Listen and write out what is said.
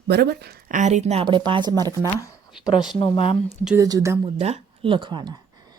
બરાબર? આ રીતના આપણે 5 માર્કના પ્રશ્નોમાં જુદા જુદા મુદ્દા લખવાના.